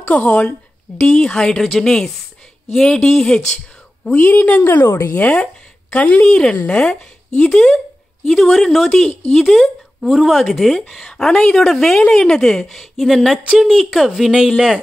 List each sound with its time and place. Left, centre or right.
0.0 s a woman's voice: left
4.0 s a woman's voice: left
5.1 s speech: left; by 14.4 s centre